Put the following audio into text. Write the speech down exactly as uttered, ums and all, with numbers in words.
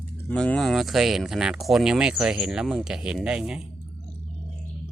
มึงว่าไม่เคยเห็นขนาดคนยังไม่เคยเห็นแล้วมึงจะเห็นได้ไง